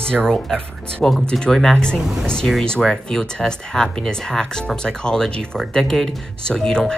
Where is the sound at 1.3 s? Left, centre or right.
Centre.